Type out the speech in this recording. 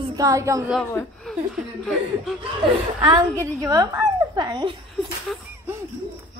Guy comes over. I'm gonna join my fence.